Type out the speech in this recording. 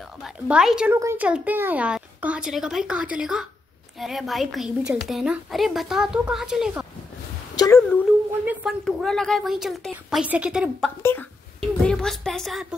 भाई चलो कहीं चलते हैं यार। कहाँ चलेगा भाई, कहाँ चलेगा? अरे भाई कहीं भी चलते हैं ना। अरे बता तो कहाँ चलेगा? चलो लुलु मॉल में फन टूरा लगा है, वहीं चलते हैं। पैसे के तेरे बाप देगा? मेरे पास पैसा है।